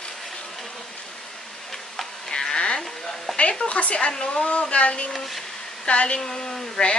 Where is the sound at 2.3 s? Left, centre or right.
Left.